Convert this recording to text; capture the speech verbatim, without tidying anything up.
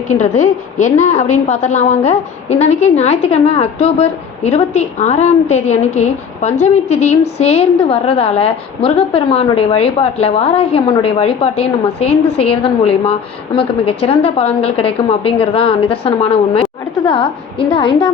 இருக்கின்றது. என்ன அப்படின்னு பார்த்துடலாம் வாங்க. இந்த அன்னைக்கு ஞாயிற்றுக்கிழமை அக்டோபர் இருபத்தி ஆறாம் தேதி அன்னைக்கு பஞ்சமி திதியும் சேர்ந்து வர்றதால முருகப்பெருமானுடைய வழிபாட்டில் வாராகி அம்மனுடைய வழிபாட்டையும் நம்ம சேர்ந்து செய்கிறதன் மூலிமா நமக்கு மிகச்சிறந்த பலன்கள் கிடைக்கும் அப்படிங்கிறது தான் நிதர்சனமான உண்மை. அடுத்ததாக இந்த ஐந்தாம்.